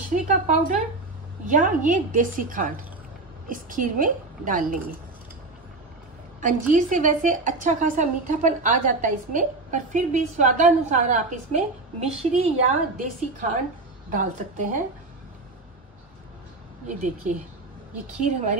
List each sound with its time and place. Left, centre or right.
0.1 s a woman's voice: right
6.4 s a woman's voice: right
18.2 s a woman's voice: right